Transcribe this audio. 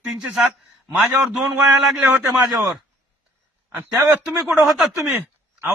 307 माझ्यावर दोन गोळ्या लागल्या होत्या माझ्यावर, आणि त्यावेळेस तुम्ही कुठं होतात तुम्ही?